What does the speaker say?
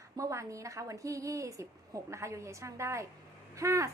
เมื่อวานนี้นะคะ วันที่ 26 นะคะโยเยช่างได้